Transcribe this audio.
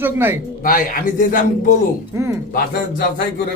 সুযোগ নাই। ভাই, আমি যে দাম বলুম, বাজার যাচাই করে।